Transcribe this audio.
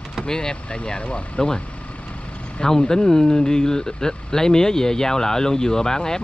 Mía ép tại nhà đúng không? Đúng rồi. Không tính đi lấy mía về giao lại luôn, vừa bán ép.